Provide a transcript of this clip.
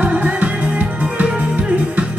하늘을.